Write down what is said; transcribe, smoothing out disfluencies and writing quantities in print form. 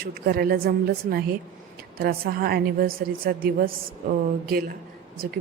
Shoot करायला जमलंच नाही. तर असा हा ॲनिव्हर्सरीचा दिवस गेला, जो की.